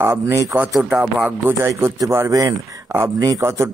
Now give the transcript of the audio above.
আপনি কতটা ভাগ্য জয় করতে পারবেন, আপনি কতটা।